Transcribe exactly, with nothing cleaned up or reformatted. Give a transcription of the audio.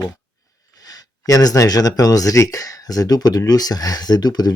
Я не знаю, вже, напевно, з рік. Зайду, подивлюся, зайду, подивлюся.